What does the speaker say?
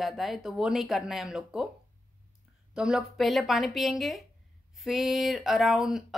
जाता है, तो वो नहीं करना है हम लोग को। तो हम लोग पहले पानी पियेंगे, फिर अराउंड।